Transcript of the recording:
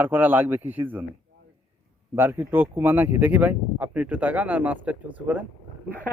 বার করা লাগবে কিসের জন্য? বার কি টোক কুমা নাকি? দেখি ভাই, আপনি একটু তাকান আর মাছটা একটু উঁচু করেন।